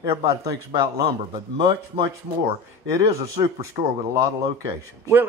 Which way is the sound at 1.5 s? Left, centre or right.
Right.